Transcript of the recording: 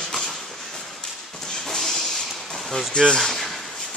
That was good.